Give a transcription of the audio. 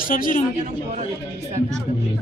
S obzirom.